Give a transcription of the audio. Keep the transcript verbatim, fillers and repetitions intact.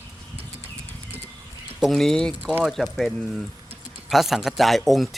ตรงนี้ก็จะเป็น พระสังฆจายองค์